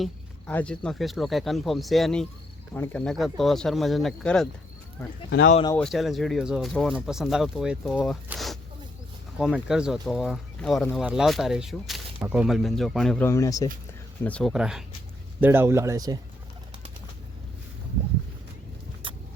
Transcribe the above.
આ જીતનો ફેસલો કાંઈ કન્ફર્મ છે નહીં, કારણ કે નકર તો શર્મજનક કરત. અને આવો નવો ચેલેન્જ વિડીયો જો જોવાનો પસંદ આવતો હોય તો કોમેન્ટ કરજો, તો અવારનવાર લાવતા રહીશું. કોમલબેન જો પાણી ભરવા છે અને છોકરા દડા ઉલાળે છે.